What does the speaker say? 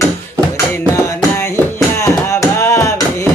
ওরে ননাইয়া ভাবে।